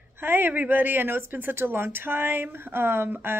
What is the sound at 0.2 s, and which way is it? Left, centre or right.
A man's voice, right.